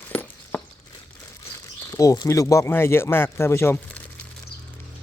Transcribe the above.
โอ้ มีลูกบล็อกมาให้เยอะมากท่านผู้ชม